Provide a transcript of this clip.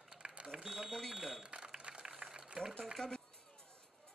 Davide Dalmolin porta il cambio.